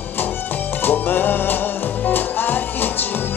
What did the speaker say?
我们的爱已经。